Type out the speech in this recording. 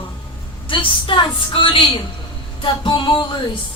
Ти встань з колін та помолись.